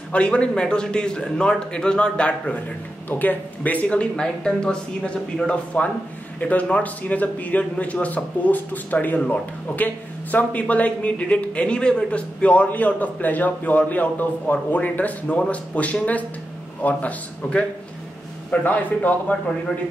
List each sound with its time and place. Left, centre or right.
0.1 s a man's voice: centre
3.1 s a man's voice: left